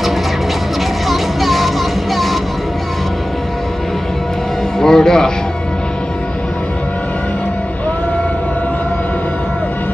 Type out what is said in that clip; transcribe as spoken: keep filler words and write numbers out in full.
Word up.